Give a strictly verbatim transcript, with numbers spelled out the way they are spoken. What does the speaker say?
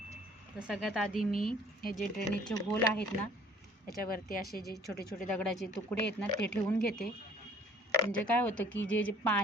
तर सगळ्यात आधी मी हे जे ड्रेनेजचे होल आहेत ना, त्याच्यावरती असे जे छोटे छोटे दगडाचे तुकडे आहेत ना, ते ठेवून घेते. म्हणजे काय होतं की जे जे पाणी.